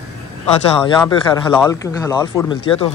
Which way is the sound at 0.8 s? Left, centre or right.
Centre.